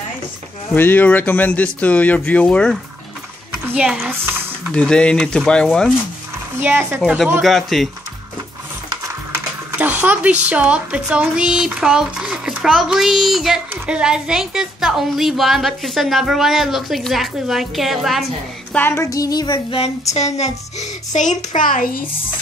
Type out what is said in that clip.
Will you recommend this to your viewer? Yes. Do they need to buy one? Yes. Or the Bugatti? The hobby shop, it's probably, I think that's the only one, but there's another one that looks exactly like it. Lamborghini Reventon, that's same price.